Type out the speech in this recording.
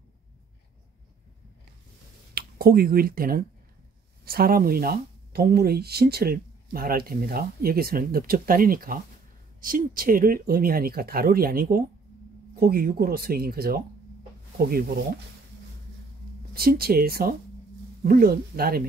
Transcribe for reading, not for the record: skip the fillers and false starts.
고기 구일 때는 사람의나 동물의 신체를 말할 때입니다. 여기서는 넓적다리니까 신체를 의미하니까 다롤이 아니고 고기 육으로 쓰인 거죠. 고기 육으로. 신체에서 물러나려면.